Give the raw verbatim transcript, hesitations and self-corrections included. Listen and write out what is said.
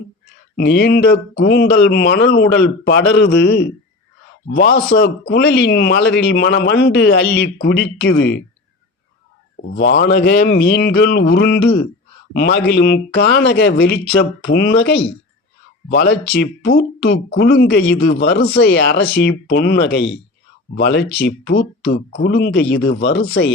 நீண்ட கூந்தல் மணல் உடல் படருது. வாச குழலின் மலரில் மணவண்டு அள்ளி குடிக்குது. வானக மீன்கள் உருண்டு மகிழும் கானக வெளிச்ச புன்னகை. வளர்ச்சி பூத்து குலுங்க இது வரிசை அரசி பொன்னகை. வளர்ச்சி பூத்து குலுங்க இது வரிசை.